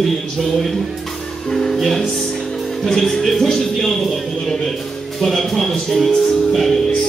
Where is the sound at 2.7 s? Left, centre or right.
Centre.